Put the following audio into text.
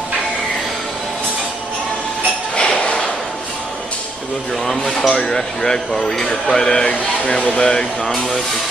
Here goes your omelet car, your extra egg car, where you get your fried eggs, scrambled eggs, omelets, and